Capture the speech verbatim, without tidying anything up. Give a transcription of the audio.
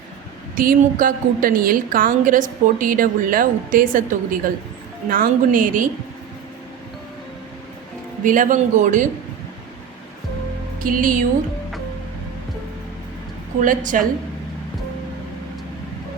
தி. மு. க. கூட்டணியில் காங்கிரஸ் போட்டியிடவுள்ள உத்தேச தொகுதிகள்: நாங்குநேரி, விளவங்கோடு, கிள்ளியூர், குளச்சல்.